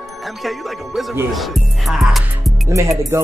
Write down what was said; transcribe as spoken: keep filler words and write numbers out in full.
M K, you like a wizard with this shit. Ha. Let me have to go.